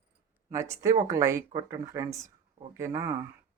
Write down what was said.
నచ్చితే ఒక లైక్ కొట్టండి ఫ్రెండ్స్, ఓకేనా?